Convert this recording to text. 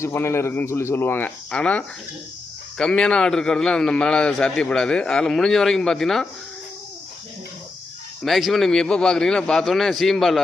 பண்ணையில் இருக்குன்னு சொல்லி சொல்லுவாங்க. ஆனால் கம்மியான ஆடு இருக்கிறதுல நம்மளால் சாத்தியப்படாது. அதனால் முடிஞ்ச வரைக்கும் பார்த்தீங்கன்னா மேக்ஸிமம் நீங்கள் எப்போ பார்க்குறீங்களோ பார்த்தோன்னே சீம்பால்.